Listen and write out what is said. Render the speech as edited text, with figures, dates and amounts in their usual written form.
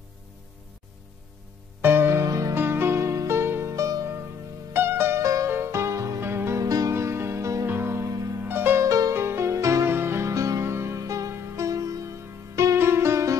(no speech)